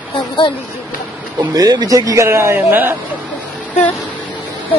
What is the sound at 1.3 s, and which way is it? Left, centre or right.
Speech, right.